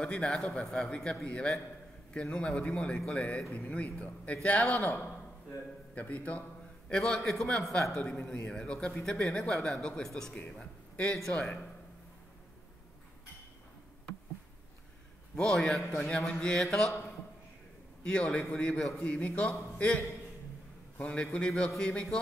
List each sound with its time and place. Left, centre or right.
0.0 s speech: centre
6.9 s a man's voice: centre
15.3 s speech: centre
18.0 s speech: centre
18.8 s speech: centre
19.0 s speech: left